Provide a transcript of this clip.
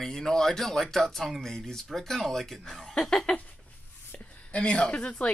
You know, I didn't like that song in the 80s, but I kind of like it now. Anyhow. Because it's like.